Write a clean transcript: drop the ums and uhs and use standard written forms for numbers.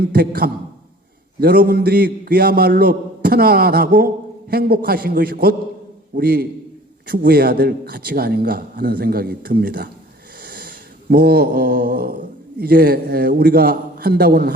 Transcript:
윤택함, 여러분들이 그야말로 편안하고 행복하신 것이 곧 우리 추구해야 될 가치가 아닌가 하는 생각이 듭니다. 이제 우리가 한다고는.